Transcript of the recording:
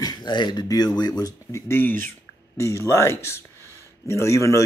I had to deal with was these lights. You know, even though